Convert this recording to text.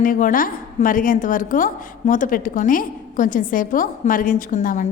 అన్నీ కూడా మరిగేంత వరకు మూత పెట్టుకొని కొంచెం సేపు మరిగించుకుందామండి.